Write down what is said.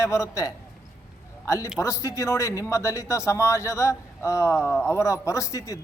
ಬರುತ್ತೆ. ಅಲ್ಲಿ ಪರಿಸ್ಥಿತಿ ನೋಡಿ, ನಿಮ್ಮ ದಲಿತ ಸಮಾಜದ ಅವರ ಪರಿಸ್ಥಿತಿ.